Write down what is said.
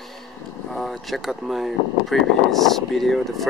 Check out my previous video, the